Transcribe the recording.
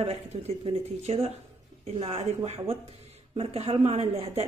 Arki doontidba natiijada ilaa adiga waxa wad. Marka hal maalin leh haddaa.